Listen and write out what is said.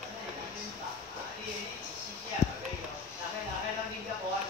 免放啊！你一时时嘛欲用，人彼拢啉甲无法。